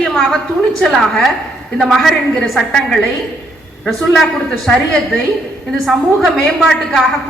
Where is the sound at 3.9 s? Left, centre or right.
Centre.